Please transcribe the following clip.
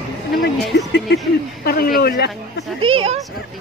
Ano man guys, Parang lola. Hindi ah.